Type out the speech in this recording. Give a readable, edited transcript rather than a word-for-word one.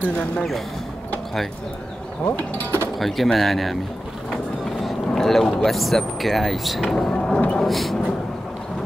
खै हो? खै केमा जाने हामी? Hello, what's up guys?